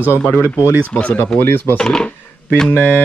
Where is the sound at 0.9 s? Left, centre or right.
Left.